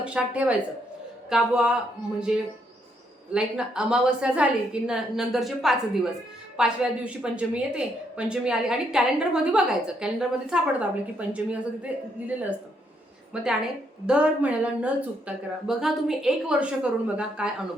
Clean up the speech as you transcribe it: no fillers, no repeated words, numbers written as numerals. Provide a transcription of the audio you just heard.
लक्षात ठेवायचं का बुवा, म्हणजे लाईक ना अमावस्या झाली की नंतरचे 5 दिवस, पाचव्या दिवशी पंचमी येते, पंचमी आली आणि कॅलेंडरमध्ये बघायचं, कॅलेंडरमध्ये सापडतं आपलं की पंचमी असं तिथे लिहिलेलं असतं. मग त्याने दर महिन्याला न चुकता करा. बघा तुम्ही एक वर्ष करून बघा काय अनुभव.